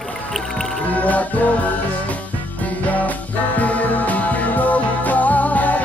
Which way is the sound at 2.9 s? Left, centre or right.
Left.